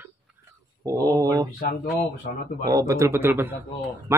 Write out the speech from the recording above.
Oh, pisang tuh ke sana tuh. Oh, betul. Tuh.